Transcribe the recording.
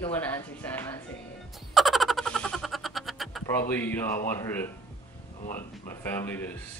Don't want to answer, so I'm answering it. Probably, I want my family to